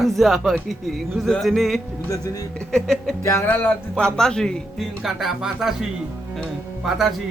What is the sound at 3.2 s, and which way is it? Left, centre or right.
Music, left.